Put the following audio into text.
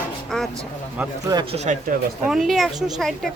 আচ্ছা। মাত্র 160 টাকা গজ থাকবে। অনলি 160 টাকা।